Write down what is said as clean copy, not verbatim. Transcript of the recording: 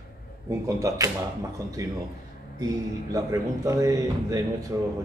Un contacto más continuo. Y la pregunta de nuestros